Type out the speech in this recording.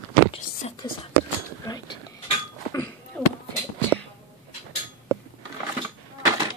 Just set this up right. It won't fit.